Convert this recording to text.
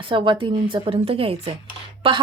3.25 इंचापर्यंत घ्यायचं आहे. पहा.